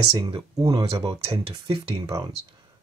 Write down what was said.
Guessing the Uno is about 10 to 15 pounds.